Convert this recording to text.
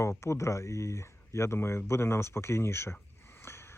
Пудра, і я думаю, буде нам спокійніше.